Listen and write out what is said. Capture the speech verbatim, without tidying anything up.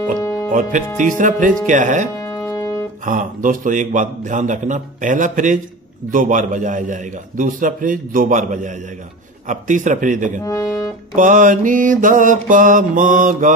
और, और फिर तीसरा फ्रेज क्या है? हाँ दोस्तों, एक बात ध्यान रखना, पहला फ्रेज दो बार बजाया जाएगा, दूसरा फ्रेज दो बार बजाया जाएगा। अब तीसरा फ्रेज देखें, प नी ध प म ग।